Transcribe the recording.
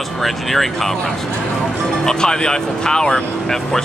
Customer Engineering Conference. Up high the Eiffel Tower, and of course.